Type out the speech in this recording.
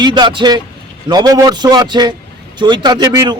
ঈদ আছে, নববর্ষ আছে, চৈতা দেবীর।